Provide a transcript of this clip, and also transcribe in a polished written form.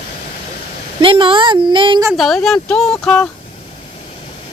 Mẹ mà mẹ con giờ đang chú kho.